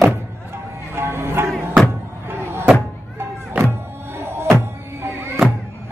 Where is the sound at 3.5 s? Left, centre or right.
Right.